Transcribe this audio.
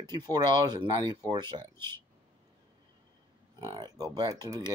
$54.94. All right, go back to the